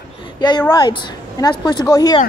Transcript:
Yeah, you're right. You're not supposed to go here.